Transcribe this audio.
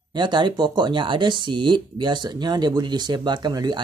Ya, kali pokoknya ada seed, biasanya dia boleh disebarkan melalui.